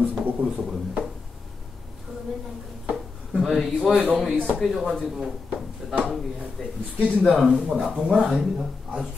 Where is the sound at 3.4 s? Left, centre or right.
Centre.